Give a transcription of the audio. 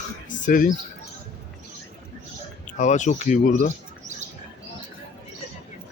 Serin. Hava çok iyi burada.